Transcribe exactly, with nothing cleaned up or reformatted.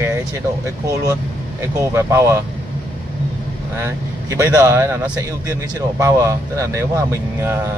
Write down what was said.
Cái chế độ Eco luôn, Eco và Power. Đấy. Thì bây giờ ấy là nó sẽ ưu tiên cái chế độ Power, tức là nếu mà mình.